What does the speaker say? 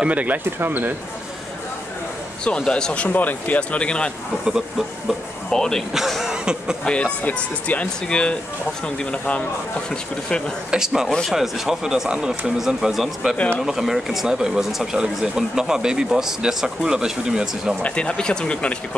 Immer der gleiche Terminal. So, und da ist auch schon Boarding. Die ersten Leute gehen rein. Boarding. Jetzt ist die einzige Hoffnung, die wir noch haben, hoffentlich gute Filme. Echt mal, ohne Scheiß. Ich hoffe, dass andere Filme sind, weil sonst bleibt mir nur noch American Sniper über, sonst habe ich alle gesehen. Und nochmal Baby Boss, der ist zwar cool, aber ich würde ihn mir jetzt nicht nochmal. Den habe ich ja zum Glück noch nicht geguckt.